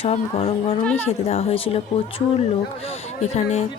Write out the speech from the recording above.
সব গরম গরমই খেতে দেওয়া হয়েছিল। প্রচুর লোক এখানে।